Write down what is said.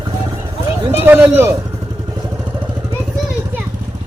దించుకొని వెళ్ళు.